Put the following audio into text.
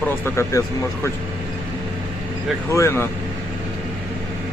Просто капець, може, хоч як глина.